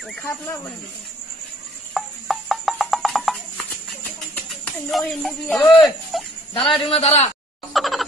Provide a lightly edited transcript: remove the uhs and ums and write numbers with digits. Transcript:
খাত না বলবি। ওই দাঁড়া ডিমা দাঁড়া।